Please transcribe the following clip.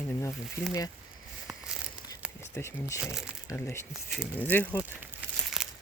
Nowym filmie. Jesteśmy dzisiaj w nadleśnictwie Międzychód.